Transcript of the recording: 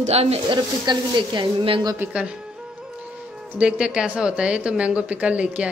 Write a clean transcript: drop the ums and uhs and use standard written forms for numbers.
तो आज मैं और पिकल भी लेके आई हूँ, मैंगो पिकल, तो देखते हैं कैसा होता है। तो मैंगो पिकल लेके आई।